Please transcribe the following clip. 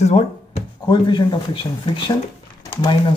Is what? Coefficient of friction. Friction minus.